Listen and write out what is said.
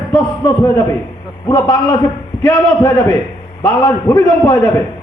তছনছ হয়ে যাবে, পুরো বাংলাদেশে কেয়ামত হয়ে যাবে, বাংলাদেশ ভূমিকম্প হয়ে যাবে।